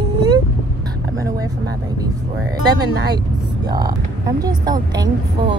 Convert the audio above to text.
I've been away from my baby for 7 nights, y'all. I'm just so thankful.